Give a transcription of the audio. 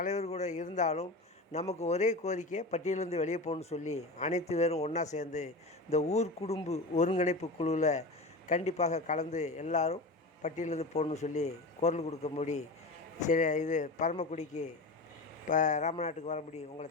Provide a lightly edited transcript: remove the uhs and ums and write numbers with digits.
தலைவர் கூட இருந்தாலும் நமக்கு ஒரே கோரிக்கை, பட்டியலிருந்து வெளியே போகணும்னு சொல்லி அனைத்து பேரும் ஒன்றா சேர்ந்து இந்த ஊர் குடும்ப ஒருங்கிணைப்பு குழுவில் கண்டிப்பாக கலந்து எல்லாரும் பட்டியலிருந்து போகணும்னு சொல்லி குரல் கொடுக்கும்படி, சரி, இது பரமக்குடிக்கு இப்போ ராமநாட்டுக்கு வர முடியும் உங்களை.